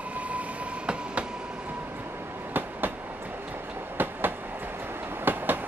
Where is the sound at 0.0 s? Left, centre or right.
Right.